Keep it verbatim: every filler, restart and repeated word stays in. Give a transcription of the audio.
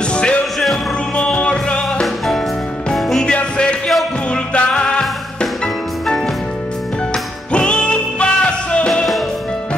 Se oye un rumor de acequia oculta. Un paso.